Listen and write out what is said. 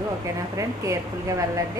ఓకేనా ఫ్రెండ్, కేర్ఫుల్గా వెళ్ళండి.